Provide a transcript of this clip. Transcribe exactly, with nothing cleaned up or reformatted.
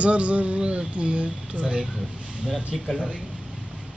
Sir sir एक minute. Sir एक minute, जरा ठीक कर लो।